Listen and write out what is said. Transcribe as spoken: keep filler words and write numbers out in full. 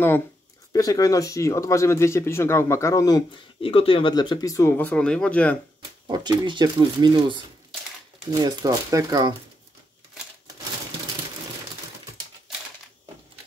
No, w pierwszej kolejności odważymy dwieście pięćdziesiąt gramów makaronu i gotujemy wedle przepisu w osolonej wodzie. Oczywiście plus minus, nie jest to apteka.